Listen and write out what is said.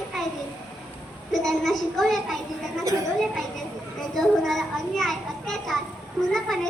पाहिजे, तर त्यांना शिकवले पाहिजे, त्यांना घडवले पाहिजे. त्यांच्यावर होणारा अन्याय, अत्याचार पूर्णपणे.